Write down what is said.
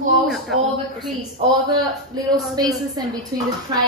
Close all the crease, all the little spaces in between the triangles.